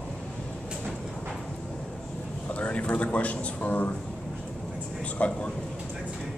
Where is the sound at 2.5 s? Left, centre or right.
Left.